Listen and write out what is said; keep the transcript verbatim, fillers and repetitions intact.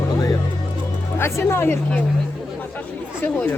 А ціна огірків сьогодні?